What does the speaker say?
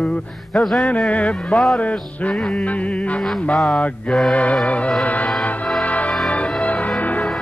Has anybody seen my gal?